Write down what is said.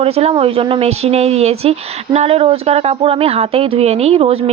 করেছিলাম, ওই জন্য মেশিনেই দিয়েছি, নাহলে রোজকার কাপড় আমি হাতেই ধুয়ে নিই রোজ।